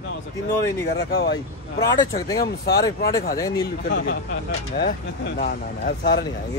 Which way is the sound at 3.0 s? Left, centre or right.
Left.